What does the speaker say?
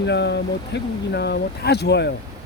뭐 태국이나 뭐 다 좋아요.